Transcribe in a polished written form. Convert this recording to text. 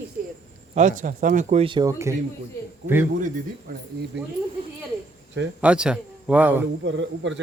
અચ્છા, સામે કોઈ છે, ઓકે. ભીમ કોઈ છે. કોઈ પૂરી દીધી પણ એ ભીમ છે. અચ્છા, વાહ વાહ. ઉપર ઉપર.